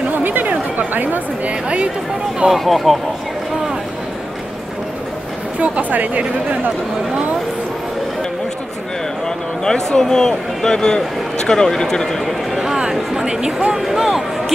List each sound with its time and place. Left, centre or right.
0.1 s chatter: right
0.7 s speech: right
2.5 s speech: centre
5.6 s speech: right
9.7 s a man's voice: centre
12.5 s speech: centre
13.7 s speech: centre